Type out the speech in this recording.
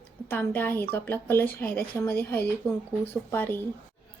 तांब्या आहे, जो आपला कलश आहे, त्याच्यामध्ये हळदी कुंकू, सुपारी.